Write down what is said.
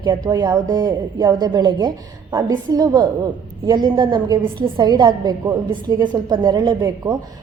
ಅಥವಾ ಯಾವುದೇ ಯಾವುದೇ ಬೆಳೆಗೆ ಆ ಬಿಸಿಲು ಎಲ್ಲಿಂದ ನಮಗೆ ಬಿಸಿಲು ಸೈಡ್ ಆಗಬೇಕು, ಬಿಸಿಲಿಗೆ ಸ್ವಲ್ಪ ನೆರಳೇ ಬೇಕು.